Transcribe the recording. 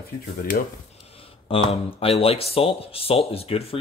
Future video. I like salt. Salt is good for